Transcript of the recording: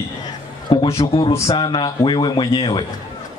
Kukushukuru sana wewe mwenyewe.